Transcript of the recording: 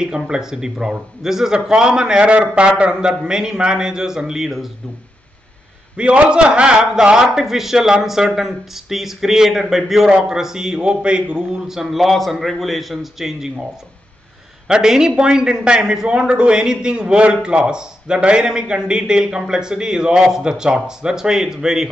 Complexity problem. This is a common error pattern that many managers and leaders do. We also have the artificial uncertainties created by bureaucracy, opaque rules and laws and regulations changing often. At any point in time, if you want to do anything world class, the dynamic and detailed complexity is off the charts. That's why it's very